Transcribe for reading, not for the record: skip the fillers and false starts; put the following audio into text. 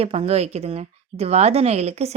பங்கு வகிக்குதுங்க. இது வாத நோய்களுக்கு.